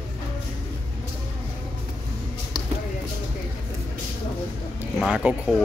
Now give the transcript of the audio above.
Michael Kors.